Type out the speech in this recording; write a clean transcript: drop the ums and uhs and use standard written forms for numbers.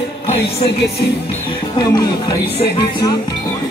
ফাইসা গেছি আমি, ফাইসা গেছি।